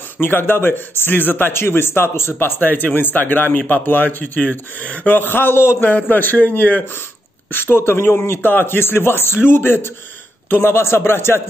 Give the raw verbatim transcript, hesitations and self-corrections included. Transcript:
Никогда вы слезоточивые статусы поставите в Инстаграме и поплачете. Холодное отношение, что-то в нем не так. Если вас любят, то на вас обратят.